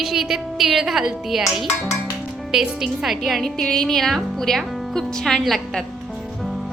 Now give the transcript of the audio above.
इथे तीळ घालती आई टेस्टिंगसाठी आणि तिळीने ना पुऱ्या खूप छान लागतात.